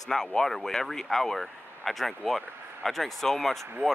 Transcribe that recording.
It's not water weight. Every hour I drank water. I drank so much water.